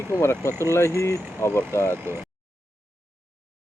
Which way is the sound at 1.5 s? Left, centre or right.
Left.